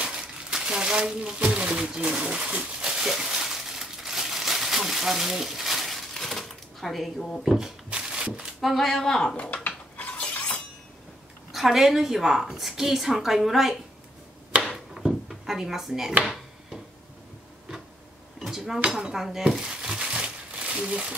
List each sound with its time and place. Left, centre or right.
0.0 s a sound: centre
7.4 s speech: centre
7.9 s a sound: centre
8.5 s speech: centre
9.7 s stir: left
11.5 s a woman's voice: centre
15.0 s drawer open or close: centre
18.4 s a sound: centre
18.9 s speech: centre
19.6 s crumpling: centre